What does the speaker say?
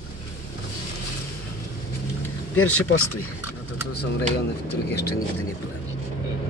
Pierwszy postój. No to tu są rejony, w których jeszcze nigdy nie byłem.